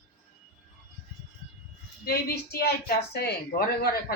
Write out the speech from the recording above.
যে বৃষ্টি আইতাছে ঘরে ঘরে।